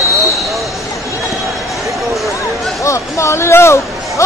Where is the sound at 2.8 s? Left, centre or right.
Left.